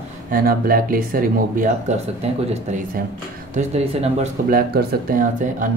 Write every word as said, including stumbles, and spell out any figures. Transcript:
And आप black list से remove भी आप कर सकते हैं कुछ इस तरीके से। तो इस तरीके से नंबर्स को ब्लैक कर सकते हैं यहाँ से।